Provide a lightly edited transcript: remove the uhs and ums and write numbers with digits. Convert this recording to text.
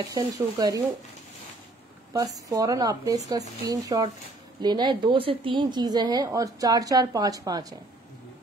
Show कर रही हूँ, बस फौरन आपने इसका स्क्रीनशॉट लेना है। 2 से 3 चीजें हैं और 4 4 5 5 हैं।